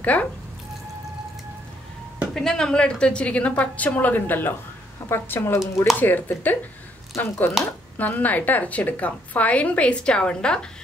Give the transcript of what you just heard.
പിന്നെ നമ്മൾ എടുത്തു വച്ചിരിക്കുന്ന പച്ചമുളകുണ്ടല്ലോ, ആ പച്ചമുളകും കൂടി ചേർത്തിട്ട് നമുക്കൊന്ന് നന്നായിട്ട് അരച്ചെടുക്കാം. ഫൈൻ പേസ്റ്റ് ആവണ്ട.